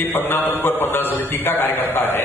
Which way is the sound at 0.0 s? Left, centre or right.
Left.